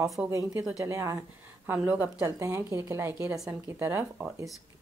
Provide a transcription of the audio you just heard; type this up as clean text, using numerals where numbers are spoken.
Of हो गई थी। तो चलें हम लोग अब चलते हैं खीर खिलाई की रस्म की तरफ। और इस